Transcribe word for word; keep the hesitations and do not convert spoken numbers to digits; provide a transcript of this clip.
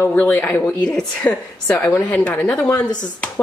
Really, I will eat it. So I went ahead and got another one. This is